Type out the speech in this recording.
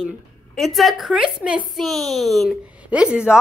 It's a Christmas scene. This is